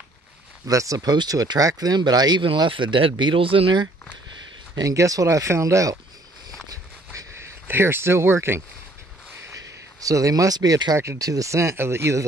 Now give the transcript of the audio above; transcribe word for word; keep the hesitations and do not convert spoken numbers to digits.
that's supposed to attract them, but I even left the dead beetles in there. And guess what I found out? They are still working. So they must be attracted to the scent of the, either